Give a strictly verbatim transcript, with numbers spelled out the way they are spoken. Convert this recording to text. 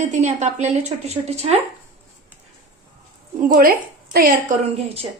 पद्धतीने आता आपल्याला छोटे छोटे छान गोळे तयार करून घ्यायचे.